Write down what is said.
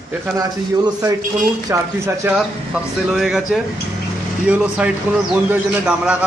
এখানে আছে yellow side conure, 4 piece আছে, আর সব সেল হয়ে গেছে। ইয়েলো সাইড কোনুর বন্ধুদের জন্য দাম রাখা।